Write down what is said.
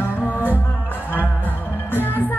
เจอ